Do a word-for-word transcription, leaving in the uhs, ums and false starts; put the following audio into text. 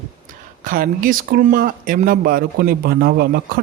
ખાનગી સ્કૂલમાં એમના બાળકોને ભણાવવામાં.